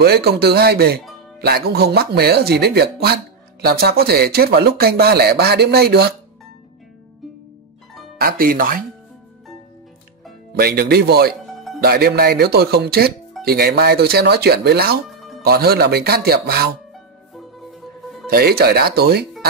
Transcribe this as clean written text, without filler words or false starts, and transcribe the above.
Với công tư hai bề, lại cũng không mắc mế gì đến việc quan, làm sao có thể chết vào lúc canh 303 đêm nay được. Ati nói: Mình đừng đi vội, đợi đêm nay nếu tôi không chết thì ngày mai tôi sẽ nói chuyện với lão, còn hơn là mình can thiệp vào. Thấy trời đã tối,